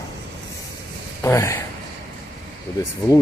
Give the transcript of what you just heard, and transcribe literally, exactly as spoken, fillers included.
Ой. Кудись в.